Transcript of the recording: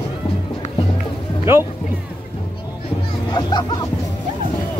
Nope.